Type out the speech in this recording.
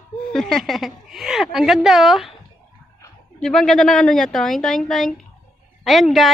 Ang ganda oh. Di ba ang ganda ng ano niya to? Toing, toing, toing. Ayan guys.